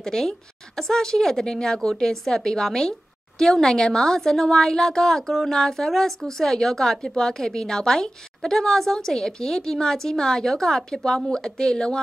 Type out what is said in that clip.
သတင်းအစရှိတဲ့သတင်းများကိုတင်ဆက်ပေးပါမယ်။တရုတ်နိုင်ငံမှာဇန်နဝါရီလကကိုရိုနာဗိုင်းရပ်စ်ကူးစက်ရောဂါဖြစ်ပွားခဲ့ပြီးနောက်ပိုင်းပထမဆုံးကြိမ်အဖြစ်ပြည်မကြီးမှာရောဂါဖြစ်ပွားမှုအသစ်လုံးဝ